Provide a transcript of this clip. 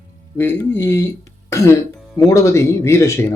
ఈ మూడవది వీరశయనం.